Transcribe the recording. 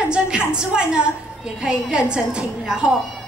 认真看之外呢，也可以认真听，然后。